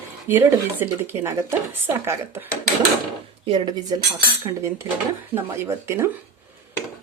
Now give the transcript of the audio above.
ಎರಡು ವಿಸಿಲ್ ಇದಕ್ಕೆ ಏನಾಗುತ್ತೆ, ಸಾಕಾಗತ್ತೆ, ಹೌದಾ? ಎರಡು ವಿಸಿಲ್ ಹಾಕಿಸ್ಕೊಂಡ್ವಿ ಅಂತ ಹೇಳಿದ್ರೆ ನಮ್ಮ ಇವತ್ತಿನ.